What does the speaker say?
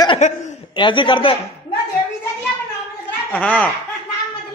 ऐसे करते। मैं देवी दे दिया, मैं नाम लिख रहा। हाँ। नाम।